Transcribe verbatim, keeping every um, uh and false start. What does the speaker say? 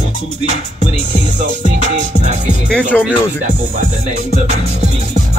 Too deep with a case of safety. Intro music. I go by the name the B G.